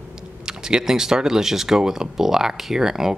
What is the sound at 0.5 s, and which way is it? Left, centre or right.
Speech, centre.